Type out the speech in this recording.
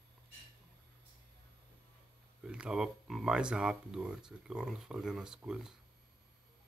Ele tava mais rápido antes, é que eu ando fazendo as coisas.